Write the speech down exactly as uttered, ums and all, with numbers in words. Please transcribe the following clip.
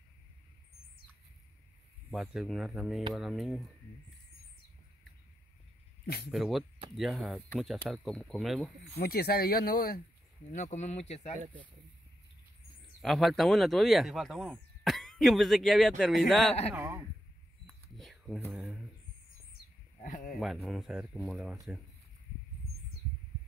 Va a terminar también igual, amigo. Pero vos ya mucha sal como comemos. Mucha sal, yo no, no comí mucha sal. Ah, falta una todavía. Sí, falta uno. Yo pensé que ya había terminado. No. Hijo de... Bueno, vamos a ver cómo le va a hacer.